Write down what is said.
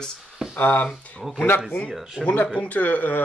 100 Punkte.